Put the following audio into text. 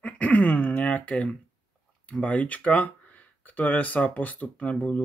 nejaké vajíčka, ktoré sa postupne budú